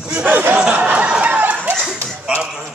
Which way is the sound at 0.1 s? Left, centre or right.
Right.